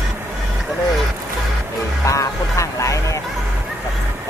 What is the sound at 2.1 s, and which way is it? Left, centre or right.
Speech, left.